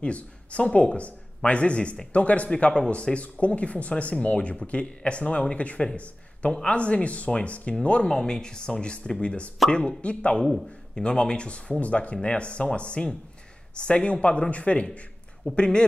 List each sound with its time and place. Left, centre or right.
0.0 s speech: left
2.5 s speech: left
8.0 s speech: centre